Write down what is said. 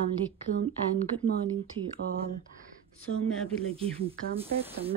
Alaikum and good morning to you all. So मैं अभी लगी हूँ काम पे, तो।